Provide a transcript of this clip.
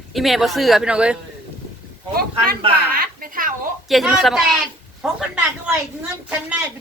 อีแม่บ่เชื่อพี่น้องเอ้ย 6,000 บาท แม่เฒ่า เจสิมาสมัคร แต่ 6,000 บาทด้วยเงินฉันได้